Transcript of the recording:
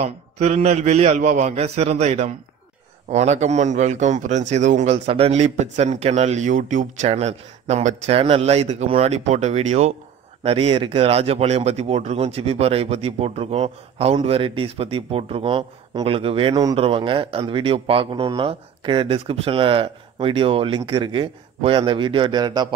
திருநெல்வேலி அல்வா வாங்க சிறந்த இடம். வணக்கம் and welcome friends, இது உங்கள் suddenly pets and kennel YouTube channel. நம்ம சேனலில் இதுக்கு முன்னாடி போட்ட வீடியோ நிறைய இருக்குது. ராஜபாளையம் பற்றி போட்டிருக்கோம், சிப்பிப்பாறை பற்றி போட்டிருக்கோம், ஹவுண்ட் வெரைட்டிஸ் பற்றி போட்டிருக்கோம். உங்களுக்கு வேணுன்றவங்க அந்த வீடியோ பார்க்கணுன்னா கீழே டிஸ்கிரிப்ஷனில் வீடியோ லிங்க் இருக்குது, போய் அந்த வீடியோ டேரெக்டாக.